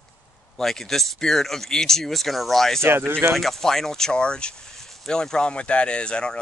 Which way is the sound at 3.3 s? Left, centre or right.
Centre.